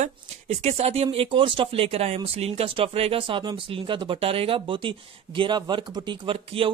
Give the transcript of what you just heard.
इसके साथ ही हम एक और स्टफ लेकर आए हैं, मसलिन का स्टफ रहेगा, साथ में मसलिन का दुपट्टा रहेगा, बहुत ही गहरा work, boutique work किया हुआ।